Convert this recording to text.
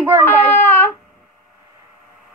Burn, guys.